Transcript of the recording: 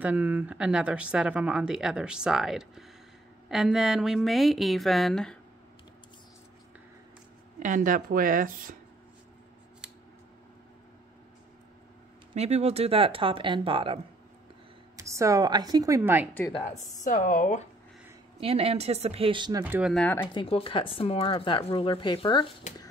Then another set of them on the other side. And then we may even end up with, maybe we'll do that top and bottom. So I think we might do that. So in anticipation of doing that, I think we'll cut some more of that ruler paper.